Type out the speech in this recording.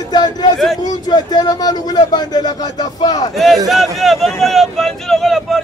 Tendresse Mbunzu etelema lukula ebandela katafa. Eza bien, bongo yo panzi lokola.